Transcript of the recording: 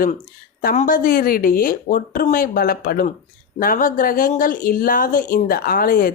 தம்பதியரிடையே ஒற்றுமை பலப்படும். நவகிரகங்கள் இல்லாத இந்த ஆலய.